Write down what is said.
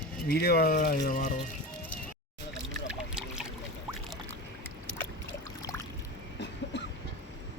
Video.